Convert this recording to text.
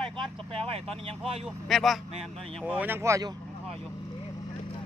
ไว้ก่อน สแปร์ไว้ ตอนนี้ยังพออยู่ แม่นบ่ แม่น ตอนนี้ยังพอ โอ้ ยังพออยู่ ยังพออยู่